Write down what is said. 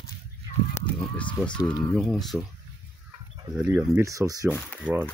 Donc, espace oyo nyonso ezali ya 1000 solutions. Voilà.